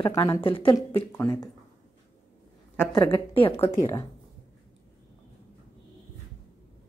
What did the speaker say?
ಕಾಣಂತೆಲ್ಲ ತೆಲ್ಪಿಕ್ಕೊಣಿದು ಹತ್ರ ಗಟ್ಟಿ ಹಾಕೋತೀರ.